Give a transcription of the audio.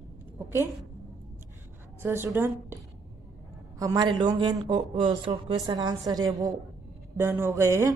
Okay, so student, हमारे long and short question answer है वो डन हो गए हैं।